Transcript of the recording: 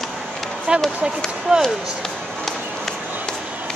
That looks like it's closed.